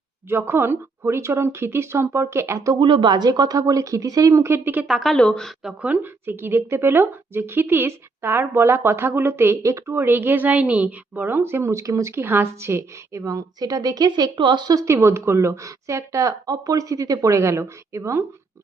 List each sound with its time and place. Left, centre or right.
0.3 s speech: right
3.2 s speech: right
4.4 s speech: right
4.9 s a woman's voice: centre
5.1 s a woman's voice: centre
5.8 s a woman's voice: right
10.4 s a woman's voice: right
11.3 s speech: right
12.2 s a woman's voice: right
12.5 s a woman's voice: right
15.0 s speech: right